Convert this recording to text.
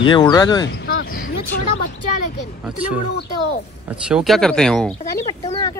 ये उड़ रहा जो है? हाँ, ये छोटा बच्चा है लेकिन इतने बड़े होते हो। अच्छा, वो क्या करते हैं वो? पता नहीं, पत्तों में आके।